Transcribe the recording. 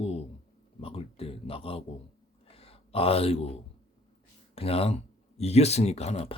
막을 때 나가고, 아이고 그냥 이겼으니까 하나.